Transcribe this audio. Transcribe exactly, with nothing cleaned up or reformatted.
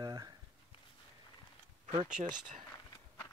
Uh, purchased.